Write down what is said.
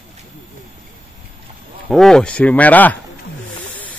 Oh, si merah.